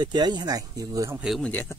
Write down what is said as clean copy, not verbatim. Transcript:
Chế như thế này, nhiều người không hiểu mình giải thích.